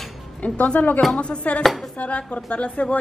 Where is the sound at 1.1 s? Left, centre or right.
Left.